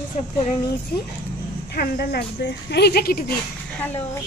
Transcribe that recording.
সব করে নিয়েছি, ঠান্ডা লাগবে। এইটা কেটে দিই। হ্যালো।